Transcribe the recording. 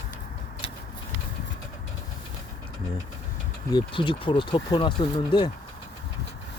네, 이게 부직포로 덮어놨었는데.